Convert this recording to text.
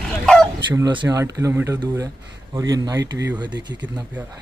शिमला से 8 किलोमीटर दूर है और ये नाइट व्यू है, देखिए कितना प्यारा है।